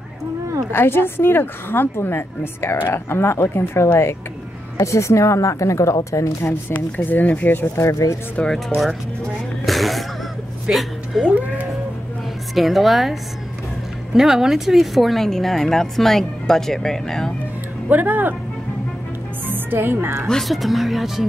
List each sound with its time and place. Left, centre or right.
0.7 s a woman's voice: left
4.7 s a woman's voice: left
6.4 s a woman's voice: left
7.8 s a woman's voice: left
8.6 s speech: centre
9.7 s music: centre
10.7 s speech: centre
11.2 s speech: right
12.5 s speech: centre
17.8 s speech: right
19.5 s a woman's voice: right
20.2 s speech: centre